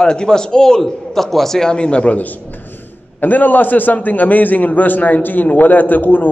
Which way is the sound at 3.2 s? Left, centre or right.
Left.